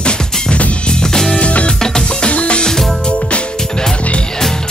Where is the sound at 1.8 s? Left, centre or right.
Left.